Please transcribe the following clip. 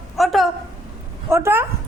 ওঠো ওঠো।